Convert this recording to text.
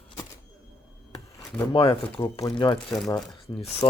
Немає такого поняття на Nissan.